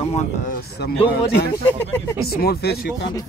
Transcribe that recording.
Some Don't worry. Times small fish you can't.